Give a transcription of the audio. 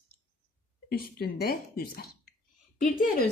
Üstünde yüzer. Bir diğer